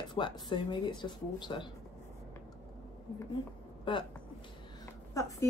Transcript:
It's wet, so maybe it's just water. I don't know. But that's the